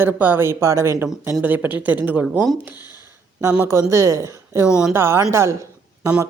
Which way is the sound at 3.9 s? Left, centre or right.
Right.